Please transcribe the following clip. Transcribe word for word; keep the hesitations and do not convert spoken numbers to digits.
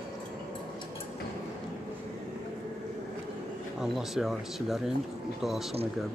Allah ziyarətçilərin duasını qəbul.